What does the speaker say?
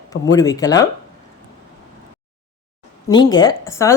இப்போ மூடி வைக்கலாம். நீங்கள் சாதம்.